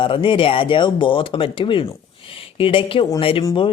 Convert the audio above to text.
പറഞ്ഞ് രാജാവ് ബോധമറ്റ് വീണു. ഇടയ്ക്ക് ഉണരുമ്പോൾ.